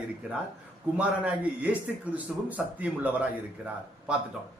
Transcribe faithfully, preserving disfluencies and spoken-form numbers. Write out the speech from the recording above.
இருக்கிறார். குமாரனாகிய இயேசு கிறிஸ்துவும் சத்தியம் உள்ளவராய் இருக்கிறார். பார்த்துட்டோம்.